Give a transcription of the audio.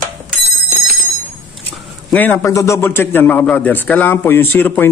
Ngayon, ang pagdo-double check niyan mga brothers, kailangan po yung 0.